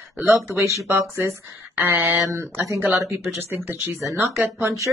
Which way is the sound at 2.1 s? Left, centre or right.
Right.